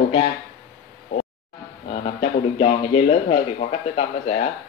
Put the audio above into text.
K. Nằm trong một đường tròn, dây lớn hơn thì khoảng cách tới tâm nó sẽ.